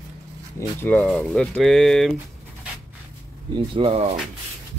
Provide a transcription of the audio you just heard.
Kinclong, lo trim. Kinclong.